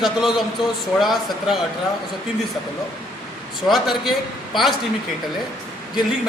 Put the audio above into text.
जातलो जो आमचो 16, 17, 18 असो 3 दीस जातलो. 16 तारखेक पांच टिमी खेळटले जे लीग.